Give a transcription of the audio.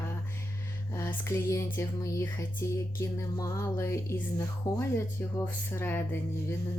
з клієнтів моїх, а ті, які не мали і знаходять його всередині, він.